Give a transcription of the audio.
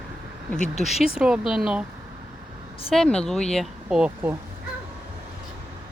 Від душі зроблено, все милує око.